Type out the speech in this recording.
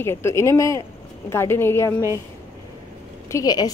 ठीक है, तो इन्हें मैं गार्डन एरिया में, ठीक है, ऐसे।